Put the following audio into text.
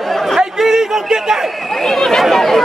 Hey, Didi, go get that!